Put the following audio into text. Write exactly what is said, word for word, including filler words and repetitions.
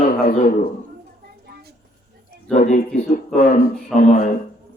হাজর যদি কিছুক্ষণ সময়।